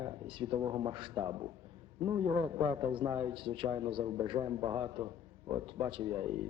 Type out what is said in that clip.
Світового масштабу. Ну, його як поета знають, звичайно, за рубежем багато. От бачив я і.